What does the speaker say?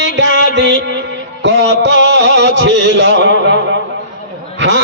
গাজী কত ছিল।